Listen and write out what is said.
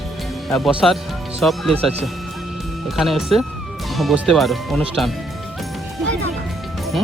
বসার সব প্লেস আছে, এখানে এসে বসতে পারো অনুষ্ঠান।